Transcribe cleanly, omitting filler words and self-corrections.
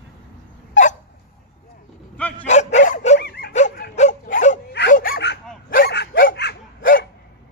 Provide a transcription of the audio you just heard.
Touch.